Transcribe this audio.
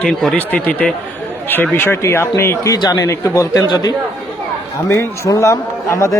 কঠিন পরিস্থিতিতে সে বিষয়টি আপনি কি জানেন একটু বলতেন যদি। আমি শুনলাম আমাদের।